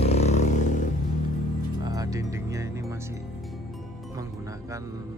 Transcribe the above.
Dindingnya ini masih menggunakan